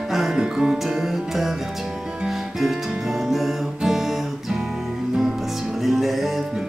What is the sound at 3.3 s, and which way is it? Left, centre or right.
Guitar, centre.